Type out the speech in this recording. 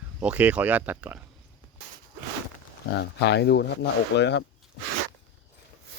โอเค ขออนุญาตตัดก่อน ถ่ายให้ดูนะครับ หน้าอกเลยนะครับ